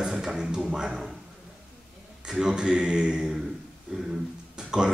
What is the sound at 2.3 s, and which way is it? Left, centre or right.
Speech, centre.